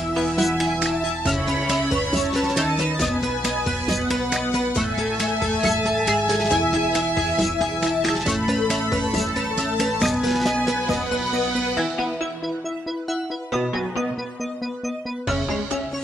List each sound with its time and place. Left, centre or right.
0.1 s music: centre